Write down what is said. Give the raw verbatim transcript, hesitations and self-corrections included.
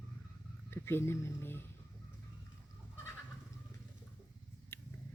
ဖေဖေနဲ့မေမေ။